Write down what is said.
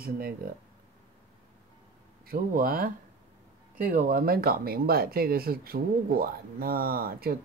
是那个主管，这个我没搞明白，这个是主管呢，就。